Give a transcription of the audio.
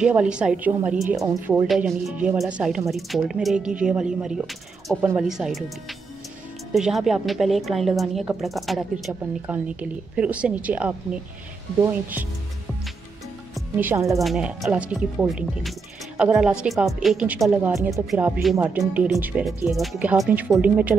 ये वाली साइड जो हमारी ये ऑन फोल्ड है, यानी ये वाला साइड हमारी फोल्ड में रहेगी, ये वाली हमारी ओपन वाली साइड होगी। तो यहाँ पे आपने पहले एक लाइन लगानी है कपड़ा का आड़ा तिरछापन निकालने के लिए, फिर उससे नीचे आपने 2 इंच निशान लगाना है इलास्टिक की फोल्डिंग के लिए। अगर इलास्टिक आप 1 इंच का लगा रही हैं तो फिर आप ये मार्जिन 1.5 इंच पे रखिएगा, क्योंकि half inch folding में चला।